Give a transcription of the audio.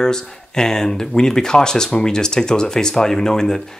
And we need to be cautious when we just take those at face value, knowing that